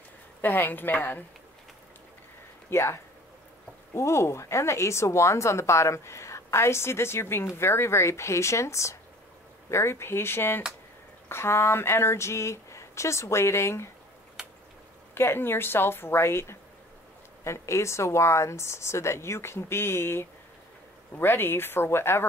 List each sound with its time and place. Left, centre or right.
0.4 s a woman's voice: left
2.7 s speech: left
14.4 s a sound: centre
15.1 s a woman's voice: left